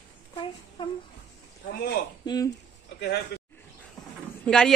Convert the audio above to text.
ꯐꯝꯃꯣ꯫ ꯐꯝꯃꯣ꯫ ꯒꯥꯔꯤ꯫